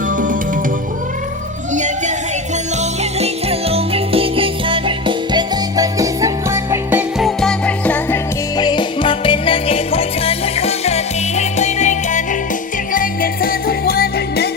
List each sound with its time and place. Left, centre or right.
1.7 s music: right; by 7.0 s centre
7.2 s music: centre; by 14.5 s left